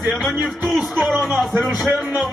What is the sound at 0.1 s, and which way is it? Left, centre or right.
Speech, centre.